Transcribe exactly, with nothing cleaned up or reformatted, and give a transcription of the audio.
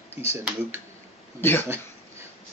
He said mook. Yeah.